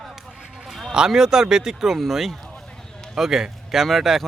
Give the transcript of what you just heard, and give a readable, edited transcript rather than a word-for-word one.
আমিও তার ব্যতিক্রম নই। ওকে, ক্যামেরাটা এখন।